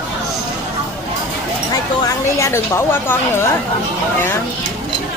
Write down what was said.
Hai cô ăn đi nha, đừng bỏ qua con nữa. Dạ.